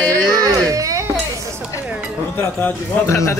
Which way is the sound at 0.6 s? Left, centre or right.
Right.